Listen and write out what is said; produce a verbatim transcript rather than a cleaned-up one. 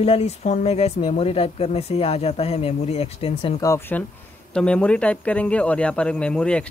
फिलहाल इस फ़ोन में guys memory type करने से ही आ जाता है मेमोरी एक्सटेंशन का ऑप्शन। तो मेमोरी टाइप करेंगे और यहाँ पर एक मेमोरी।